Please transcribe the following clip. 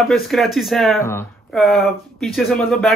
पे स्क्रैचेस हैं, पीछे से मतलब बैक।